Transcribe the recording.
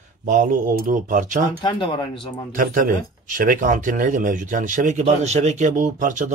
Bağlı olduğu parça. Anten de var aynı zamanda. Tabii. Şebeke antenleri de mevcut. Yani şebeke bazen şebeke bu parçada.